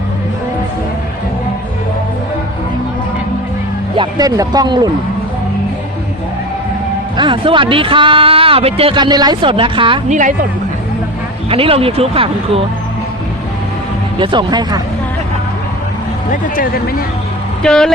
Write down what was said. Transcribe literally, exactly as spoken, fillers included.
อยากเต้นแต่กล้องหล่น อ่ะสวัสดีค่ะ ไปเจอกันในไลฟ์สดนะคะ นี่ไลฟ์สดอยู่ค่ะ อันนี้ลง YouTube ค่ะคุณครู เดี๋ยวส่งให้ค่ะ แล้วจะเจอกันไหมเนี่ย เจอ